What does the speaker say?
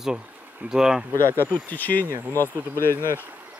Да. Блять, а тут течение. У нас тут, блядь, знаешь.